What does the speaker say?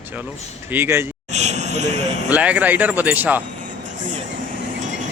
चलो ठीक है जी। Black rider Badesha.